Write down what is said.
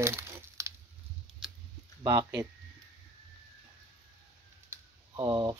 Bucket of